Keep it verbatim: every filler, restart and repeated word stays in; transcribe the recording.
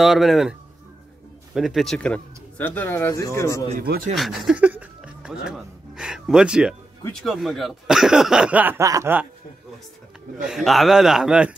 بني بني بني بيت شكرا. سردار رزيل کرم. بو چیه؟ بو چیه؟ کوچکاب مگرد. أحمد أحمد.